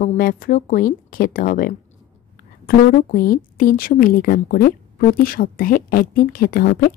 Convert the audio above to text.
এবং ম্যাফ্লোকুইন খেতে হবে। ক্লোরোকুইন 300 মিলিগ্রাম করে প্রতি সপ্তাহে একদিন খেতে হবে।